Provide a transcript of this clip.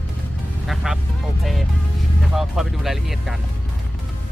นะครับ โอเค เดี๋ยวก็ค่อยไปดูรายละเอียดกัน